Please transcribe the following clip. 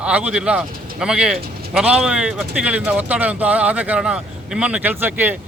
ಆಗುವುದಿಲ್ಲ, ನಮಗೆ ಪ್ರಭಾವಿ ವ್ಯಕ್ತಿಗಳಿಂದ ಒತ್ತಡ ಅಂತ ಆದ ಕಾರಣ ನಿಮ್ಮನ್ನು ಕೆಲಸಕ್ಕೆ.